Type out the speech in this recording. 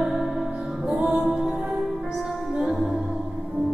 Aux plus amers.